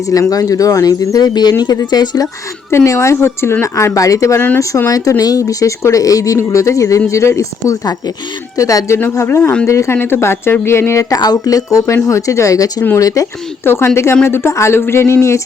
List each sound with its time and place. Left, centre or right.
0.0 s speech: left
2.6 s speech: left
11.1 s speech: left
13.7 s speech: left